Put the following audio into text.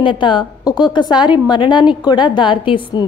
ఒక్కొక్కసారి మరణానికి కూడా దారితీస్తుంది.